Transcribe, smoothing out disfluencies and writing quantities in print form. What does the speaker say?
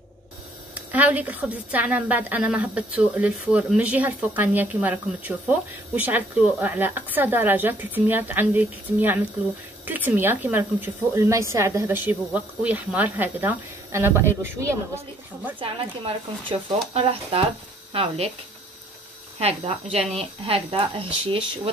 هاوليك الخبز تاعنا من بعد أنا ما هبطته لل four من الجهة الفوقانيه كما راكم تشوفوا، وشعلت له على أقصى درجه 300، عندي 300 عملت له 300 كما راكم تشوفوا. الماء يساعده باش يبوق ويحمر هكذا. أنا باقي له شوية من الوسط يتحمر تاعنا كما راكم تشوفوا راه طاب. هاوليك هكذا جاني هكذا هشيش.